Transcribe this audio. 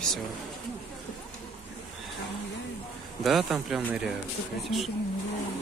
Все. Да, там прям ныряют, видишь?